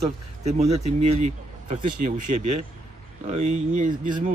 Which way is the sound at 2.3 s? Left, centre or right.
Right.